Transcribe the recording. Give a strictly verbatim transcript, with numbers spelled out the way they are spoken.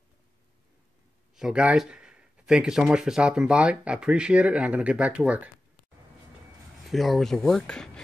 So guys, thank you so much for stopping by. I appreciate it, and I'm gonna get back to work. Three hours of work.